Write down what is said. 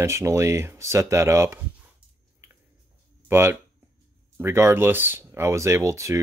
Intentionally set that up, but regardless, I was able to.